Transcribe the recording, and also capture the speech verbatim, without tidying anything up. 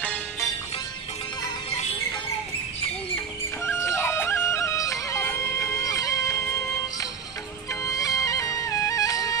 (no speech)